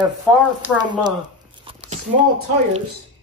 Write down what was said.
Far from small tires.